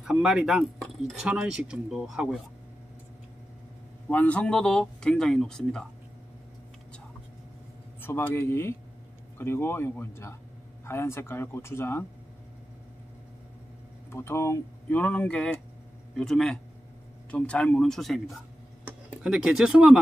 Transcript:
한 마리당 2,000원씩 정도 하고요. 완성도도 굉장히 높습니다. 자, 수박에기, 그리고 요거 이제 하얀 색깔 고추장. 보통 요러는 게 요즘에 좀 잘 무는 추세입니다. 근데 개체수만